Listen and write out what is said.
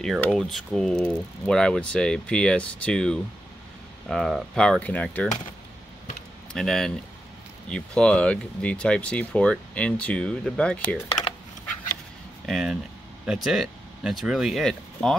Your old school, what I would say PS2 power connector, and then you plug the Type-C port into the back here, and that's it. That's really it.